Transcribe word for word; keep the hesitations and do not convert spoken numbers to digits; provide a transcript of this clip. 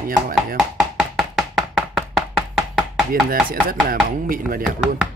Anh em các bạn thấy không? Viên ra sẽ rất là bóng mịn và đẹp luôn.